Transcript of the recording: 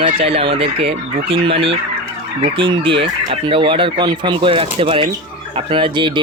চাইলে আমাদেরকে booking money booking দিয়ে আপনারা অর্ডার কনফার্ম করে রাখতে পারেন। আপনারা যেই।